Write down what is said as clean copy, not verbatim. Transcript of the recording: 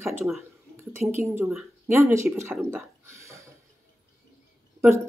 Pyrkhat jong nga, ka thinking jong nga. Nga shu pyrkhat kumta.